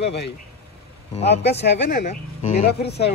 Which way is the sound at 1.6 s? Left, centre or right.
Left.